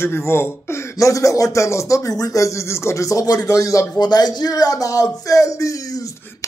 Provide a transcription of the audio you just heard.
Before. Nothing they want tell us. Not be we first use this country. Somebody don't use that before. Nigeria now fairly used.